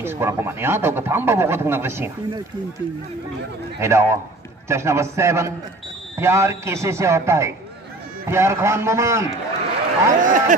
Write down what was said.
Score-rangko man·enga, da·o gittamgipa bolko tingna gita sienga. Hai da·o, jersey number 7, प्यार किसी से होता है। Pyar Khan Moman.